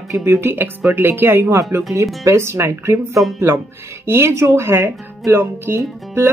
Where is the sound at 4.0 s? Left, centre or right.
Right.